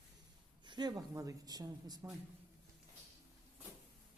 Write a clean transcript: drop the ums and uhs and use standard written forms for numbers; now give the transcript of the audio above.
Şuraya bakmadık hiç ha, İsmail.